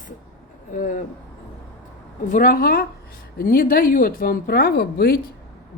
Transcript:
Врага не дает вам права быть.